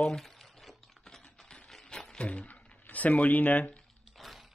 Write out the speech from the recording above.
Semolinę.